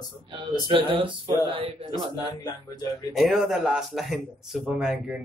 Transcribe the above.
Also. The brothers for life and all that. Slang language, everything. And you know the last line, Superman.